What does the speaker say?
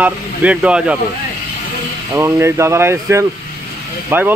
Break দেওয়া যাবে। এবং এই দাদারা এসছেন, ভাই।